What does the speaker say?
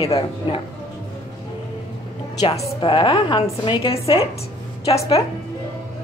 Though, no. Jasper, handsome, are you going to sit? Jasper?